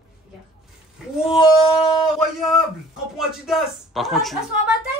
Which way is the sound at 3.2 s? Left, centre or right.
Centre.